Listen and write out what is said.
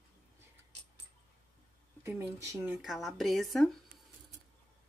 Pimentinha calabresa.